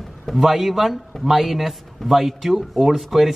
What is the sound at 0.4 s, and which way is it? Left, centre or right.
A man's voice, centre.